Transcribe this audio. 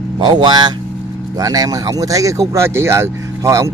Bỏ qua. Rồi anh em không có thấy cái khúc đó, chỉ thôi ông.